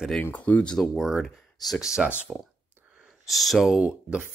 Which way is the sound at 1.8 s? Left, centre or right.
Centre.